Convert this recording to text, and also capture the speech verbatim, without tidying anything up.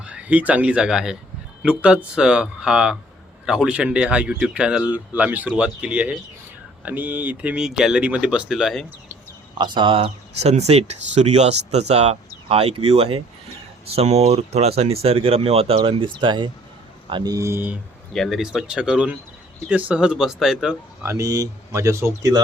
ही चांगली जागा आहे. नुकताच अ, हा राहुल शेंडे हा यूट्यूब चॅनलला मी सुरुवात केली आहे आणि इथे मी गॅलरीमध्ये बसलेलो आहे. असा सनसेट, सूर्यास्ताचा हा एक व्ह्यू आहे. समोर थोडासा निसर्गरम्य वातावरण दिसत आहे आणि गॅलरी स्वच्छ करून इथे सहज बसता येतं आणि माझ्या सोबतीला.